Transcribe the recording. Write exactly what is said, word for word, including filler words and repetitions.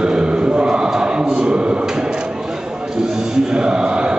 Noir ou se situe la.